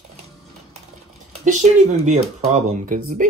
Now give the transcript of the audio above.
This shouldn't even be a problem because it's